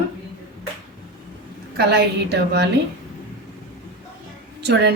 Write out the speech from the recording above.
కళాయి హీట్ అవ్వాలి. చూడండి.